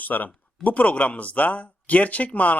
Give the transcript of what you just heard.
Dostlarım, bu programımızda gerçek manada